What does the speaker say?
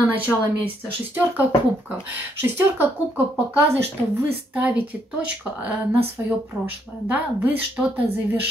На начало месяца. Шестерка кубков. Шестерка кубков показывает, что вы ставите точку на свое прошлое, да? Вы что-то завершаете.